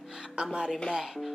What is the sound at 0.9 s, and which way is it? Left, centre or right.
Music, centre.